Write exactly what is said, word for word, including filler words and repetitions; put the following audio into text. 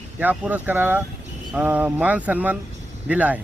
या पुरस्काराला अ, मान सन्मान दिला आहे.